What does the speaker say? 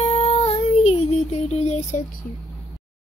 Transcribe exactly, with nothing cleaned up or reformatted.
They're so cute.